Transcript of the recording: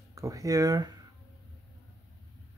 Go here.